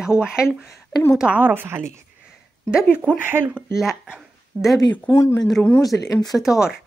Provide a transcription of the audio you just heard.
هو حلو المتعارف عليه. ده بيكون حلو؟ لا، ده بيكون من رموز الانفتار.